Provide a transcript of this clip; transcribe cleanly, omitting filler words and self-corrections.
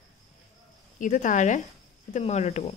ഇത് താഴെ, ഇത് മുകളിലോട്ട് പോകും.